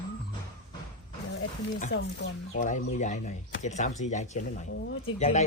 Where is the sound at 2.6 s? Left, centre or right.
Left.